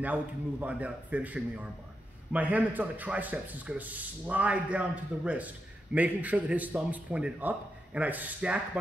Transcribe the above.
Now we can move on down, finishing the armbar. My hand that's on the triceps is going to slide down to the wrist, making sure that his thumb's pointed up, and I stack my